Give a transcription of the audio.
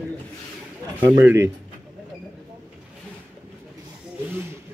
Hammerli.